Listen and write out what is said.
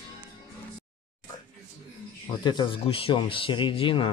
Вот это с гусем середина.